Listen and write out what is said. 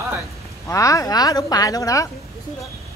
Đó, đó, đúng bài luôn rồi đó.